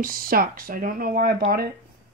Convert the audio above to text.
Sucks. I don't know why I bought it.